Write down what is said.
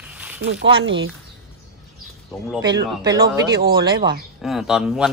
มื้อก่อนนี่ หลงลบพี่น้อง ไปลบวิดีโอเลยบ่ เออ ตอนม่วน